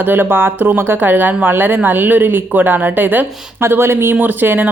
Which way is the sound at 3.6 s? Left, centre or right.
Right.